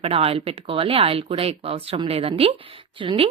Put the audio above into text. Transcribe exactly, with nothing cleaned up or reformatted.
Oil పెట్టుకోవాలి. Oil కూడా ఎక్కువ అవసరం లేదండి. చూడండి.